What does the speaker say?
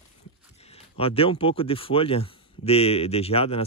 Ó, deu um pouco de folha de geada.